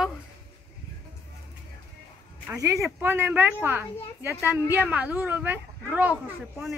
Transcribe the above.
Así se ponen, ¿ve? Cuando ya están bien maduros, ¿ve? Rojos se ponen.